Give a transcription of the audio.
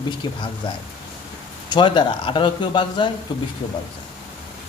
24কে ভাগ যায়। 6 দ্বারা 18কেও ভাগ যায়, 24কেও ভাগ যায়।